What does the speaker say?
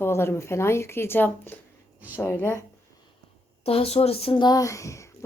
Tavalarımı falan yıkayacağım. Şöyle. Daha sonrasında.